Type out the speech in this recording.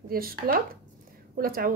ديال الشكلاط ولا تعوض.